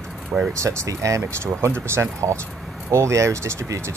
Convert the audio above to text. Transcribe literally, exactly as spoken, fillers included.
where it sets the air mix to a hundred percent hot. All the air is distributed.